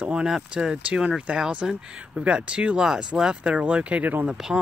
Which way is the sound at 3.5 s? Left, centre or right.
Right.